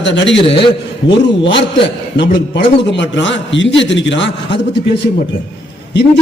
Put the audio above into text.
நடிகர் ஒரு வார்த்தை நம்மளுக்கு பணம் கொடுக்க மாட்டான், இந்திய திணிக்கிறான், அதை பத்தி பேசவே மாட்டேன். இந்திய.